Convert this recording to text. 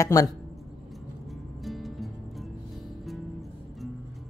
Xác minh.